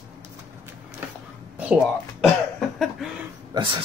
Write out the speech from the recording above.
Plop. That's a